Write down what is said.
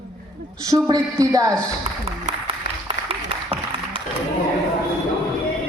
Subritti Das.